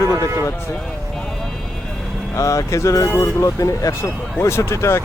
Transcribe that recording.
গুড় দেখতে পাচ্ছি। খেজুরের গুড়গুলো তিনি 165 টাকা।